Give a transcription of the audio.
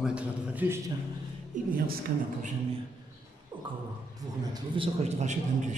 1,20 m i gwiazdka na poziomie około 2 metrów, wysokość 2,70.